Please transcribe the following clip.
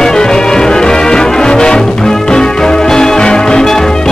(no speech)